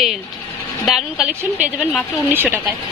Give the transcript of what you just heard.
Belt, দারুণ collection পেয়ে যাবেন মাত্র 1900 টাকায়।